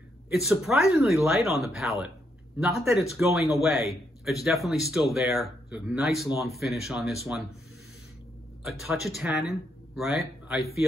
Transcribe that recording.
It's surprisingly light on the palate. Not that it's going away. It's definitely still there. A nice long finish on this one. A touch of tannin, right?